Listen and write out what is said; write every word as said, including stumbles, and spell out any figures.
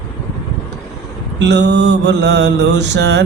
লোভ লালসা।